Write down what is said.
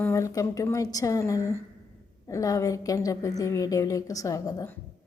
Welcome to my channel. എല്ലാവർക്കും എന്റെ പുതിയ വീഡിയോയിലേക്ക് സ്വാഗതം.